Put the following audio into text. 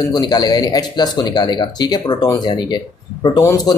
को निकालेगा, यानी H+ को निकालेगा, ठीक है, प्रोटॉन्स, यानी कि प्रोटॉन्स को।